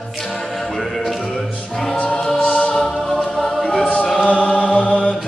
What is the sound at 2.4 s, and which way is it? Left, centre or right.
Music, left.